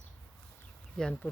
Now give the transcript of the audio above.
Yan po.